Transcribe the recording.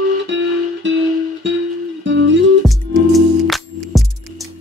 (no speech)